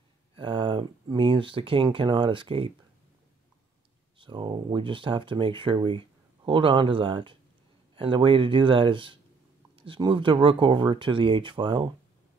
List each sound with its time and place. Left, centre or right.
0.4 s speech: centre
4.2 s speech: centre